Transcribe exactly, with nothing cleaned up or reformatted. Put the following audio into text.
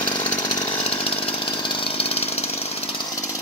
(no speech)